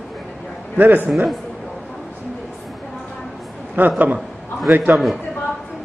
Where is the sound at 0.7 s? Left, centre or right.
Right.